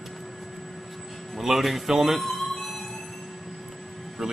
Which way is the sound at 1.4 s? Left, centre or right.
Centre.